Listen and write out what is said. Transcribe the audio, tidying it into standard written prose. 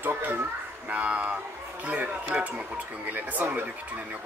Talking na kile tumekuwa tukiongelea. Sasa unajua kitu inaniogopa.